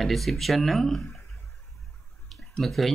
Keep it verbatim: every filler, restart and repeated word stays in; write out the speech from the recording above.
Description ហ្នឹងមើលឃើញ។